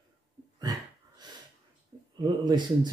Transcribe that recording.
Listen